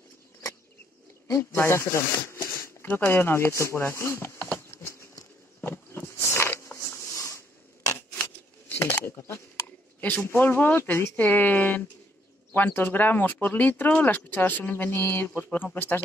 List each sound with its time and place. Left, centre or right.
1.3 s speech: left
2.3 s a sound: left
7.2 s a sound: left
9.0 s speech: left
9.9 s speech: left
11.1 s speech: left